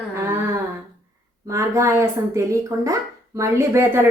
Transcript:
మార్గాయాసం తెలియకుండా మళ్ళీ బేతాళుడు.